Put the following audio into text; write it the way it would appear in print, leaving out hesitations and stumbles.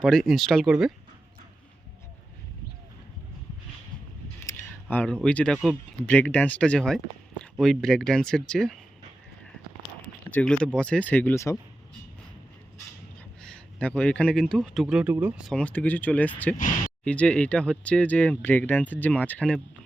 পরে ইনস্টল করবে। আর ওই যে দেখো ব্রেক ড্যান্সটা যে হয়, ওই ব্রেক ড্যান্সের যেগুলোতে বসে সেইগুলো সব দেখো এখানে কিন্তু টুকরো টুকরো সমস্ত কিছু চলে এসছে। এই যে এইটা হচ্ছে যে ব্রেক ড্যান্সের যে মাঝখানে।